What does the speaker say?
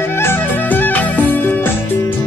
(no speech)